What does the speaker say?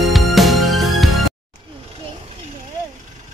(no speech)